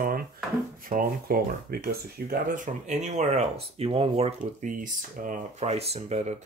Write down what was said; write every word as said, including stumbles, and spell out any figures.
From Clover, because if you got it from anywhere else, it won't work with these uh, price embedded.